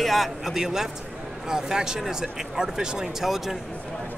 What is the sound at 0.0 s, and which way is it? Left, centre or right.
Speech, centre.